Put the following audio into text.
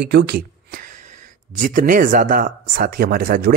क्योंकि जितने ज़्यादा साथी हमारे साथ जुड़े।